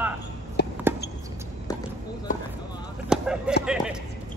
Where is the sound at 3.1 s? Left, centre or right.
Centre.